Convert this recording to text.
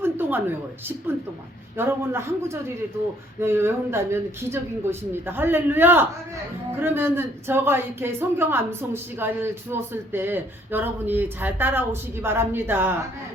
10분 동안 외워요. 10분 동안. 여러분은 한 구절이라도 외운다면 기적인 것입니다. 할렐루야! 그러면은 제가 이렇게 성경 암송 시간을 주었을 때 여러분이 잘 따라오시기 바랍니다.